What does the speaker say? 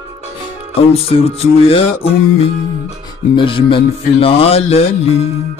أو صرت يا أمي نجما في العلالي.